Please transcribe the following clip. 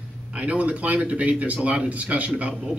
I know in the climate debate there's a lot of discussion about mobile.